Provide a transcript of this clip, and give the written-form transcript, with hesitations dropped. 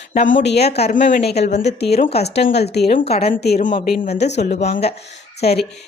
நம்முடைய கர்ம வினைகள் வந்து தீரும், கஷ்டங்கள் தீரும், கடன் தீரும் அப்படின்னு வந்து சொல்லுவாங்க. சரி.